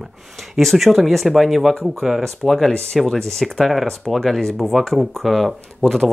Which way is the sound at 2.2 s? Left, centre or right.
Centre.